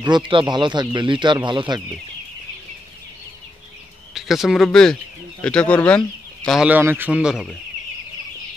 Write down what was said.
গ্রোথটা ভালো থাকবে, লিটার ভালো থাকবে। ঠিক আছে মুরব্বী, এটা করবেন তাহলে অনেক সুন্দর হবে।